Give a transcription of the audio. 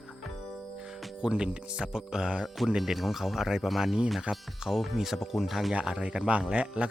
คุณเด่นๆของเขาอะไรประมาณนี้นะครับ เขามีสรรพคุณทางยาอะไรกันบ้าง และลัก